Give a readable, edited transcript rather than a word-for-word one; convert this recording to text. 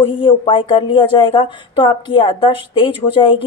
ही ये उपाय कर लिया जाएगा तो आपकी याददाश्त तेज हो जाएगी।